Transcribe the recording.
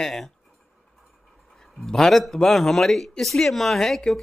भारत माँ हमारी इसलिए माँ है क्योंकि।